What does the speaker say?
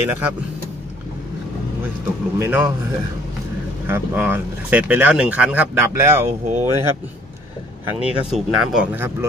นะครับ โอ้ยตกหลุมไม่นอ ครับอ๋อเสร็จไปแล้วหนึ่งคันครับ ดับแล้วโอ้โหนะครับ ทางนี้ก็สูบน้ำออกนะครับรถ